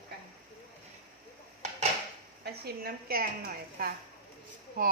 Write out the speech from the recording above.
กัน มาชิมน้ำแกงหน่อยค่ะ